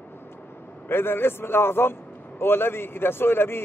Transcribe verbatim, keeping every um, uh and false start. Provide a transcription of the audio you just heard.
فإذا الاسم الأعظم هو الذي إذا سئل به.